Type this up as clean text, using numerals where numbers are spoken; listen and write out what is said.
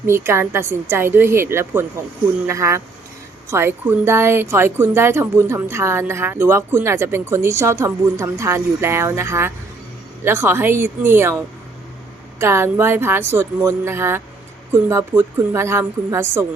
มีการตัดสินใจด้วยเหตุและผลของคุณนะคะ ขอให้คุณได้ทำบุญทำทานนะคะ หรือว่าคุณอาจจะเป็นคนที่ชอบทำบุญทำทานอยู่แล้วนะคะ และขอให้ยึดเหนี่ยว การไหว้พระสวดมนต์นะคะ คุณพระพุทธ คุณพระธรรม คุณพระสงฆ์